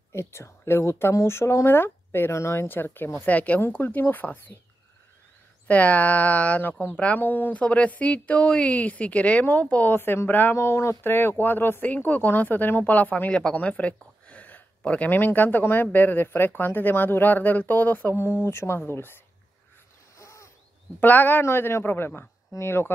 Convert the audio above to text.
Esto, le gusta mucho la humedad, pero no encharquemos. O sea, que es un cultivo fácil. O sea, nos compramos un sobrecito y si queremos, pues sembramos unos 3 o 4 o 5 y con eso tenemos para la familia, para comer fresco. Porque a mí me encanta comer verde, fresco. Antes de madurar del todo son mucho más dulces. Plaga no he tenido problemas, ni los